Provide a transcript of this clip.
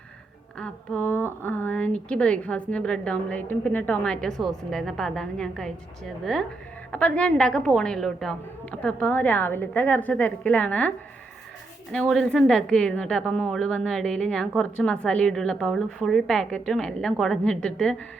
അപ്പോൾ എനിക്ക് ബ്രേക്ക്ഫാസ്റ്റിന് ബ്രെഡ് ഓംലേറ്റും പിന്നെ ടൊമാറ്റോ സോസ് ഉണ്ടായിരുന്നു. അപ്പോൾ അതാണ് ഞാൻ കഴിച്ചത്. അപ്പോൾ അത് ഞാൻ ഉണ്ടാക്കാൻ പോണേ ഉള്ളൂ കേട്ടോ. അപ്പോൾ ഇപ്പോൾ രാവിലത്തെ കുറച്ച് തിരക്കിലാണ്. നൂഡിൽസ് ഉണ്ടാക്കുകയായിരുന്നു കേട്ടോ. അപ്പോൾ മോള് വന്ന ഇടയിൽ ഞാൻ കുറച്ച് മസാല ഇടുള്ളൂ. അപ്പോൾ അവൾ ഫുൾ പാക്കറ്റും എല്ലാം കുടഞ്ഞിട്ടിട്ട്.